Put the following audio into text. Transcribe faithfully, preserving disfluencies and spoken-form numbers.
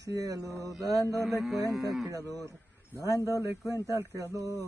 Cielo, dándole cuenta al Creador, dándole cuenta al Creador.